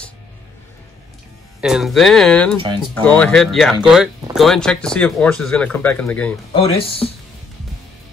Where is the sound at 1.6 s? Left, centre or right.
Centre.